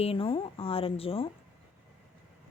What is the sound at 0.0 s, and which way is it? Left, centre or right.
A woman's voice, left.